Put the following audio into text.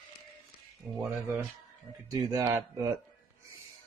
Or whatever. I could do that, but.